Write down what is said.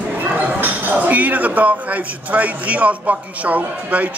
Iedere dag heeft ze 2, 3 asbakjes zo, een beetje.